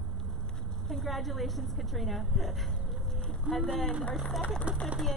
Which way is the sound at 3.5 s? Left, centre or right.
Right.